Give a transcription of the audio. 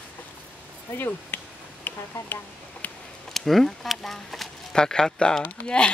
Are you? Pakada. Hmm? Pakada. Pakata. Yeah.